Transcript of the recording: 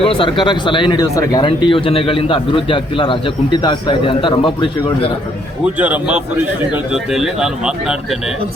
ಸರ್ಕಾರಕ್ಕೆ ಸಲಹೆ ನೀಡಿದ ಸರ್, ಗ್ಯಾರಂಟಿ ಯೋಜನೆಗಳಿಂದ ಅಭಿವೃದ್ಧಿ ಆಗ್ತಿಲ್ಲ, ರಾಜ್ಯ ಕುಂಠಿತ ಆಗ್ತಾ ಇದೆ ಅಂತ ರಂಭಾಪುರಿ ಶ್ರೀಗಳು ಹೇಳಿದ್ದಾರೆ. ಪೂಜ್ಯ ರಂಭಾಪುರಿ ಶ್ರೀಗಳ ಜೊತೆಯಲ್ಲಿ ನಾನು ಮಾತನಾಡ್ತೇನೆ.